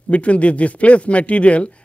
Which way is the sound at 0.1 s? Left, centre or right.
Left.